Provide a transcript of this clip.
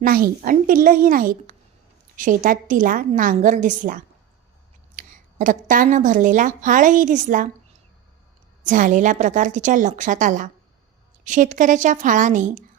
नाही आणि पिल्लंही नाहीत. शेतात तिला नांगर दिसला. रक्तानं भरलेला फाळही दिसला. झालेला प्रकार तिच्या लक्षात आला. शेतकऱ्याच्या फाळाने.